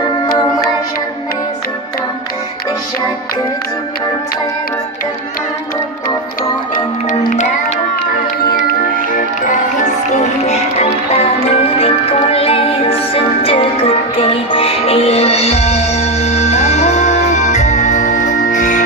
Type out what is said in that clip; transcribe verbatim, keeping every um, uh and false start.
Demanderai jamais autant. Déjà que tu me traites comme un grand enfant et nous n'avons plus rien à risquer, à part nos vies qu'on laisse de côté. Et on aime encore.